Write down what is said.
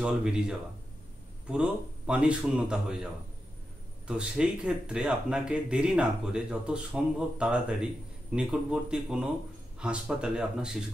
জল বেরিয়ে যাওয়া, পুরো পানি শূন্যতা হয়ে যাওয়া। তো সেই ক্ষেত্রে আপনাকে দেরি না করে যত সম্ভব তাড়াতাড়ি নিকটবর্তী কোনো হাসপাতালে আপনার শিশু।